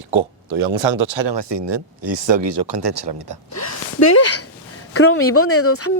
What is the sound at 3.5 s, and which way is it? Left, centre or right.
Speech, left.